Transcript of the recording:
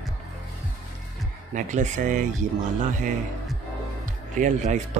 Necklace है, ये माला है, रियल राइस।